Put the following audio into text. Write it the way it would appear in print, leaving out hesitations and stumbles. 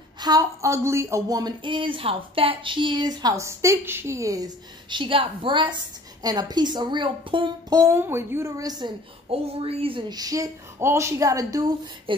How ugly a woman is, how fat she is, how stink she is. She got breasts and a piece of real poom poom with uterus and ovaries and shit. All she gotta do is